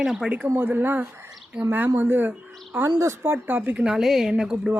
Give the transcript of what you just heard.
நான் படிக்கும் போதெல்லாம் எங்கள் மேம் வந்து on the spot டாபிக்னாலே என்னை கூப்பிடுவாங்க.